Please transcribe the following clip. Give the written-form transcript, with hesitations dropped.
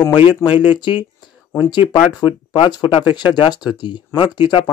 मयत महिलेची उंची 5 फुटापेक्षा जास्त होती. मग तिचा.